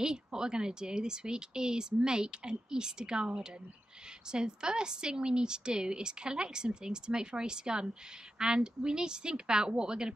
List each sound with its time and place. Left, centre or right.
0.0 s a woman's voice: centre